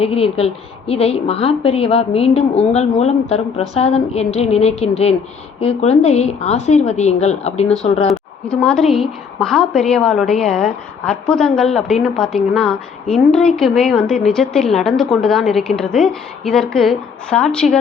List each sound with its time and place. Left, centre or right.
0.0 s a woman's voice: left
8.4 s a woman's voice: centre